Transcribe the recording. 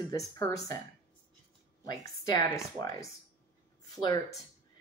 This person, like status-wise, flirt.